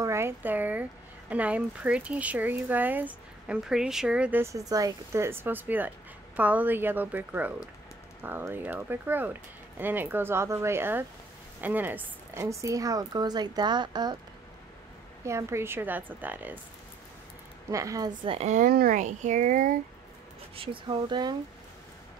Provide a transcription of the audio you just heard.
Right there. And I'm pretty sure, you guys, I'm pretty sure this is like, it's supposed to be like, follow the yellow brick road. Follow the yellow brick road. And then it goes all the way up. And then it's, and see how it goes like that up? Yeah, I'm pretty sure that's what that is. And it has the N right here. She's holding.